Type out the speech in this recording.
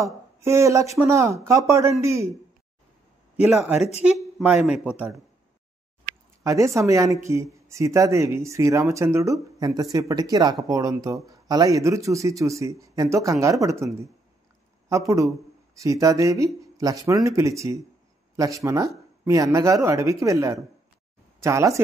హే లక్ష్మణ కాపాడండి ఇలా అరిచి మాయమైపోతాడు. అదే సమయానికి సీతాదేవి శ్రీరామచంద్రుడు ఎంతసేపటికి రాకపోవడంతో అలా ఎదురు చూసి చూసి ఎంతో కంగారు పడుతుంది. అప్పుడు సీతాదేవి లక్ష్మణుని పిలిచి, లక్ష్మణ, మీ అన్నగారు అడవికి వెళ్ళారు, చాలా.